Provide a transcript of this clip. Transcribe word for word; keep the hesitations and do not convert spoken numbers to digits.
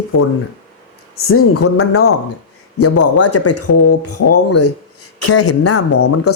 พล ซึ่งคนบ้านนอกเนี่ยอย่าบอกว่าจะไปโทรพ้องเลย แค่เห็นหน้าหมอมันก็